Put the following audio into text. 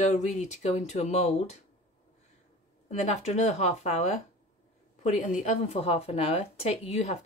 Dough really to go into a mould. And then after another half hour, put it in the oven for half an hour. You have